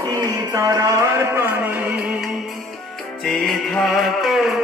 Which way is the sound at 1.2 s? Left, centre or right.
Right.